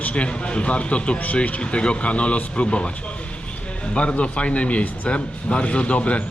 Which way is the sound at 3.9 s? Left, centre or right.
Left.